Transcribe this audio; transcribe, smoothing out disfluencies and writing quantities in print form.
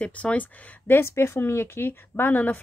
Decepções desse perfuminho aqui, Banana.